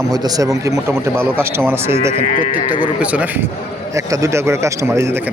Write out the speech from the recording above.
হইতেছে এবং কি মোটামুটি ভালো কাস্টমার আছে। এই দেখেন প্রত্যেকটা গরুর পিছনে একটা দুইটা করে কাস্টমার। এই যে দেখেন।